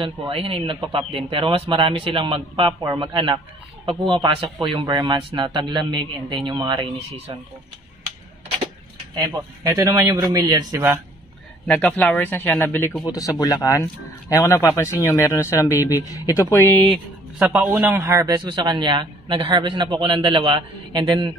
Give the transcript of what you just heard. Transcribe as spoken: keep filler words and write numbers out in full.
Po, ayun yung nagpa-pop din. Pero mas marami silang mag-pop or mag-anak pag pumapasok po yung ber months na taglamig and then yung mga rainy season po. Ayan po. Ito naman yung bromeliads, di ba? Nagka-flowers na siya. Nabili ko po ito sa Bulacan. Ayan, kung napapansin nyo, meron na silang baby. Ito po ay sa paunang harvest ko sa kanya. Nag-harvest na po ako ng dalawa. And then,